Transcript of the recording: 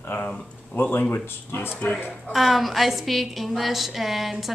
What language do you speak? I speak English and